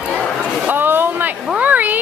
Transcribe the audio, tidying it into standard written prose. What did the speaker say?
Oh my, Rory!